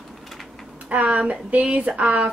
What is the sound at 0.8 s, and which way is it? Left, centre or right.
Speech, right.